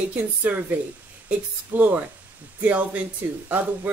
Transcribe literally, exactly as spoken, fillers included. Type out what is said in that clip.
They can survey, explore, delve into. Other words.